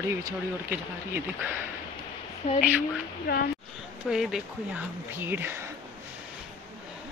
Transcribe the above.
बिछोड़ी उड़ के जा रही है देखो। राम। तो ये देखो यहाँ भीड़।